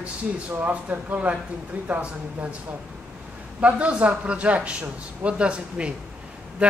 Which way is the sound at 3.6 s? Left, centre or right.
Right.